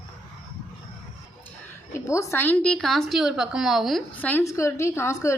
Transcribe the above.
இப்போது sign D cos D ஒரு பக்கமாகவும், sine square t cos square.